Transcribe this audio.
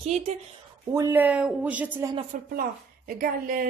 أكيد. ووجدت لهنا في ال plat كاع.